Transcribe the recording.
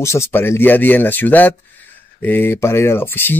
Usas para el día a día en la ciudad, para ir a la oficina.